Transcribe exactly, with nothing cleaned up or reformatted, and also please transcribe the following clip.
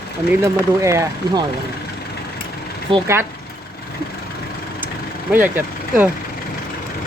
วันนี้เรามาดูแอร์ยี่ห้ออะไรวะเนี่ย โฟกัส ไม่อยากจะ เออ